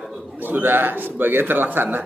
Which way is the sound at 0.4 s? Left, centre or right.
Right.